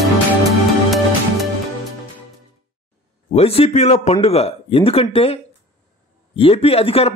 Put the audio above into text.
వైసీపీలో పండుగ, ఎందుకంటే ఏపీ అధికార